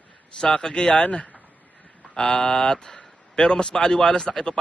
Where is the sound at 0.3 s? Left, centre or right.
Left.